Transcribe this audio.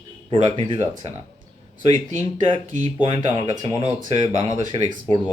Product নিতে যাচ্ছে না। সো এই তিনটা কি পয়েন্ট আমার কাছে মনে হচ্ছে বাংলাদেশের এক্সপোর্ট।